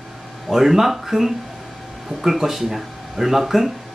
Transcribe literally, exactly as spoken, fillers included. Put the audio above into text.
얼마큼 볶을 것이냐, 얼마큼.